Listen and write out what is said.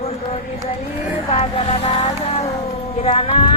दोघी जणी बाजाराला जाऊ. किराणा.